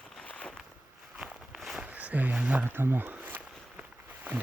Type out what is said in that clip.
Все, я зараз тому.